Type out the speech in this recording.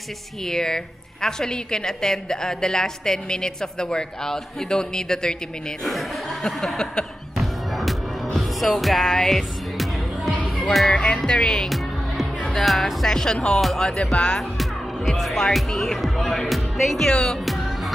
Is here. Actually, you can attend the last 10 minutes of the workout. You don't need the 30 minutes. So guys, we're entering the session hall, o, diba? It's party. Thank you.